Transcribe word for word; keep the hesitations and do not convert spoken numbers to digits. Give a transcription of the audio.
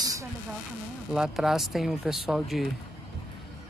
Isso é legal também, ó. Lá atrás tem o pessoal de.